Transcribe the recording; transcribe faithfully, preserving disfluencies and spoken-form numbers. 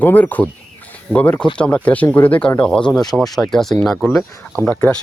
গমের খুদ, গমের খুদটা আমরা ক্র্যাশিং করে দিই, কারণ এটা হজমের সমস্যা হয় ক্র্যাশিং না করলে। আমরা ক্র্যাশিং।